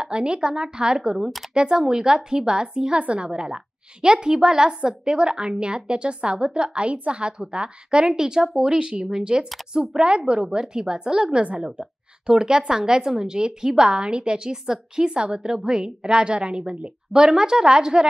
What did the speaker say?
अनेकांना ठार करून त्याचा मुलगा थिबा सिंहासनावर आला. या थिबाला सत्तेवर आणण्यात त्याच्या सावत्र आईचा हात होता, कारण तिच्या पोरीशी म्हणजेच सुप्रायत बरोबर थिबाचं लग्न झालं होतं. थोडक्यात सांगायचं म्हणजे थिबा आणि त्याची सख्खी सावत्र बहीण राजा राणी बनले. बर्माच्या राजघराण्यात.